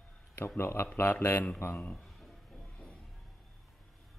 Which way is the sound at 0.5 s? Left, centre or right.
Left.